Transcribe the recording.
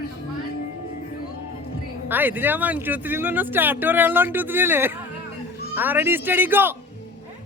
ആ, ഇത് ഞാൻ 1 2 3 എന്ന് പറഞ്ഞാൽ സ്റ്റാർട്ട് പറയാനുള്ള 1 2 3 അല്ലേ? ആ, ready, steady, go.